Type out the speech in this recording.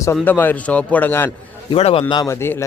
സ്വന്തമായൊരു ഷോപ്പ് തുടങ്ങാൻ ഇവിടെ വന്നാൽ മതി.